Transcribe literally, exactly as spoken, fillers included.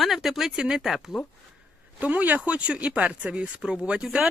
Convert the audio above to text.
Мене в теплиці не тепло, тому я хочу і перцеві спробувати.